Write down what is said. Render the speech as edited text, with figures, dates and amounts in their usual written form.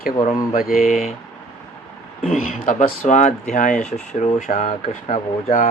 ಗುರುಂ ಭಜೆ. ತಪಸ್ವಾಧ್ಯಾಯ ಶುಶ್ರೂಷಾ ಕೃಷ್ಣಪೂಜಾ.